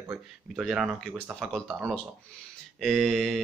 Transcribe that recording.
Poi mi toglieranno anche questa facoltà, non lo so. E...